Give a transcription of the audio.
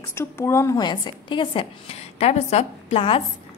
এক্সটো পূৰণ হৈ আছে, ঠিক আছে। তাৰপিছত প্লাছ।